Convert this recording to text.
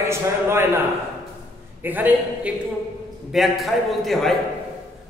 সহায়ক নয় না। এখানে একটু ব্যাখ্যায় বলতে হয়।